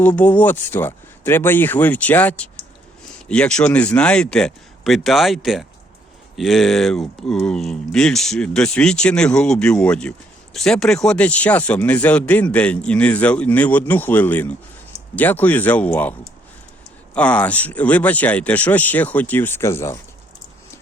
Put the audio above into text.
Голубоводства. Треба їх вивчати. Якщо не знаєте, питайте більш досвідчених голубіводів. Все приходить з часом, не за один день і не в одну хвилину. Дякую за увагу. Вибачайте, що ще хотів сказати.